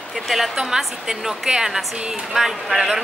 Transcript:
Que te la tomas y te noquean así mal para dormir.